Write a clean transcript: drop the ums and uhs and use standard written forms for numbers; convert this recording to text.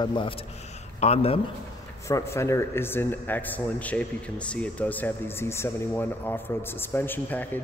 Left on them. Front fender is in excellent shape. You can see it does have the Z71 off-road suspension package.